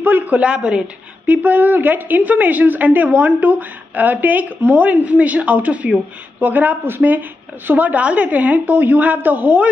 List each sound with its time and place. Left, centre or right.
0.0 s a woman's voice: right